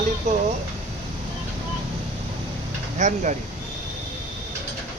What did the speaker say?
চালিত ভ্যান গাড়ি।